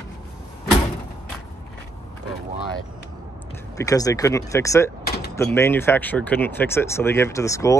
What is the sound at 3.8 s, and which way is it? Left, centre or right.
Speech, centre.